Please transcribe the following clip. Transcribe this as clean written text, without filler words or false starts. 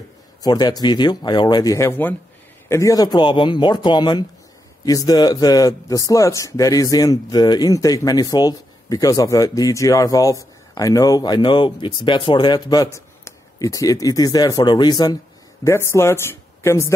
For that video, I already have one. And the other problem, more common, is the sludge that is in the intake manifold because of the EGR valve. I know, it's bad for that, but it is there for a reason. That sludge comes